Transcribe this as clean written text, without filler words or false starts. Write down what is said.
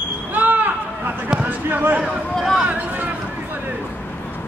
Gata, gata, știe, băi!